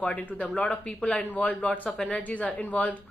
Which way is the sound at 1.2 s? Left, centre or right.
Left.